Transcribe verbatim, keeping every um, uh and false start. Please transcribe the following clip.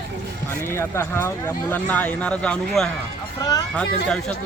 आणि आता हा या मुलांना येणारा जो अनुभव आहे हा हा त्यांच्या आयुष्यातला.